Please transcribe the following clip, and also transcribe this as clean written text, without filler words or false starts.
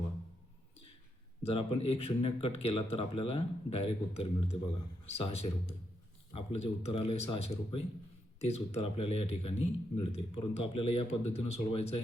जर आपण एक शून्य कट केला तर आपल्याला डायरेक्ट उत्तर मिळते. बघा, 600 रुपये. आपलं जे उत्तर आलं आहे 600 रुपये, तेच उत्तर आपल्याला या ठिकाणी मिळते. परंतु आपल्याला या पद्धतीनं सोडवायचं आहे.